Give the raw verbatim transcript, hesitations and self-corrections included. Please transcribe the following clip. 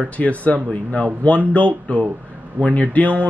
R T assembly. Now, one note though, when you're dealing